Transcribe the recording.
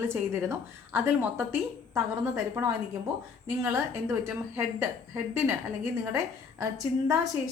ചെയ്തിരുന്നു. അതിൽ മൊത്തത്തിൽ തകർന്ന് തരിപ്പണമായി നിൽക്കുമ്പോൾ നിങ്ങൾ എന്ത് പറ്റും? ഹെഡിന് അല്ലെങ്കിൽ നിങ്ങളുടെ ചിന്താശേഷി.